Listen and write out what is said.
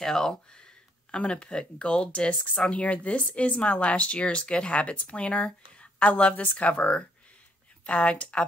I'm going to put gold discs on here. This is my last year's GoodHabitz planner. I love this cover. In fact, I